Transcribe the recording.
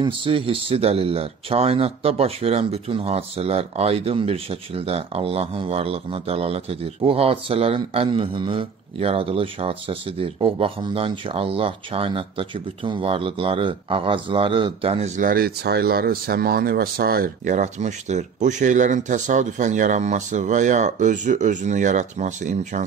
İkincisi, hissi dəlillər. Kainatda baş verən bütün hadisələr aydın bir şəkildə Allahın varlığına dəlalət edir. Bu hadisələrin ən mühümü yaradılış hadisəsidir. O baxımdan ki, Allah kainatdakı bütün varlıqları, ağacları, dənizləri, çayları, səmanı və sair yaratmışdır. Bu şeylərin təsadüfən yaranması və ya özü özünü yaratması imkansızdır.